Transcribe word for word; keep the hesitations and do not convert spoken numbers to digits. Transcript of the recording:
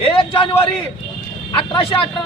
एक जानेवारी अठराशे अठरा.